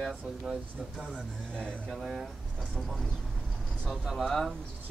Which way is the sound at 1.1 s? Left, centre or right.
Centre.